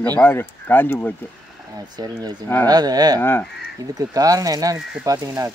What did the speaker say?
இங்கே பாரு, காஞ்சி போச்சு. சரிங்க சரிங்க. அதாவது இதுக்கு காரணம் என்னன்னு பார்த்தீங்கன்னா.